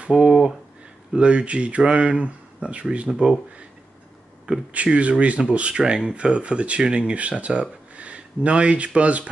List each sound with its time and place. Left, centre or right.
0.0 s speech: right
0.3 s speech: centre
1.1 s speech: right
4.7 s speech: right